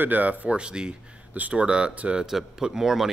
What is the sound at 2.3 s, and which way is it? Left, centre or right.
Speech, centre.